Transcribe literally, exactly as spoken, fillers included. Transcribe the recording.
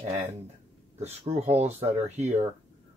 And the screw holes that are here